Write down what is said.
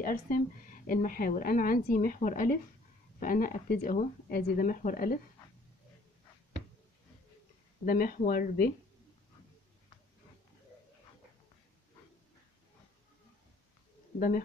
ارسم المحاور. أنا عندي محور ألف، فأنا ابتدي اهو، ادي ده محور ألف، ده محور ب، ده.